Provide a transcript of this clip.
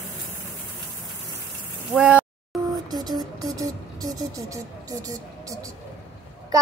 Well.